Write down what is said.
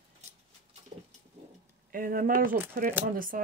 And I might as well put it on the side.